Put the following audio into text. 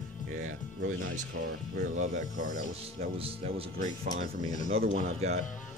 Yeah, really nice car. Really love that car. That was a great find for me. And another one I've got.